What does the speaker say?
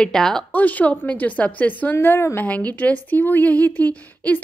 बेटा, उस शॉप में जो सबसे सुंदर और महंगी ड्रेस थी वो यही थी।